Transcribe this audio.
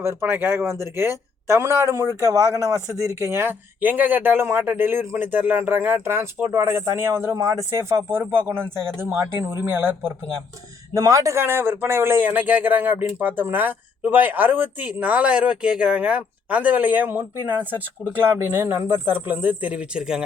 விற்பனைக்காக வந்திருக்கு. தமிழ்நாடு முழுக்க வாகன வசதி இருக்குங்க. எங்கே கேட்டாலும் மாட்டை டெலிவரி பண்ணி தரலான்றாங்க. டிரான்ஸ்போர்ட் வாடகை தனியாக வந்துடும். மாடு சேஃபாக பொறுப்பாக கொண்டு வந்து சேர்க்கறது மாட்டின் உரிமையாளர் பொறுப்புங்க. இந்த மாட்டுக்கான விற்பனை விலை என்ன கேட்குறாங்க அப்படின்னு பார்த்தோம்னா ரூபாய் 64,000 ரூபாய் கேட்குறாங்க. அந்த விலையை முன்பின் அனுசரித்து கொடுக்கலாம் அப்படின்னு நண்பர் தரப்புலேருந்து தெரிவிச்சிருக்காங்க.